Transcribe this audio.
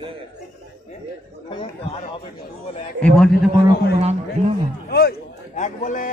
এই বলটিতে কোনো রকম রান এলো না। এক বলে।